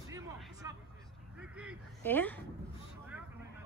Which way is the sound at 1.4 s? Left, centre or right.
Centre.